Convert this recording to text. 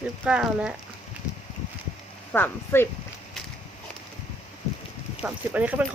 29และ30 30อันนี้ก็เป็น